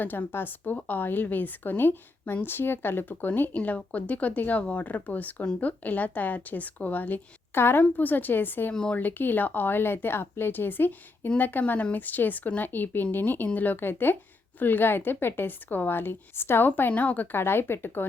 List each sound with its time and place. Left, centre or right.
0.0 s a woman's voice: left
8.7 s speech: centre
9.0 s a woman's voice: left